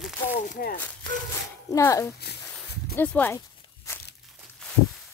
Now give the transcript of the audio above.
Follow the cat. No. This way.